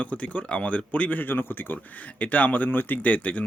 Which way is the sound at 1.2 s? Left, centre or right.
Left.